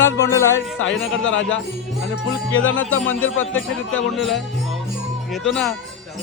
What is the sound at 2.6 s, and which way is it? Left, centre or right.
Speech, left.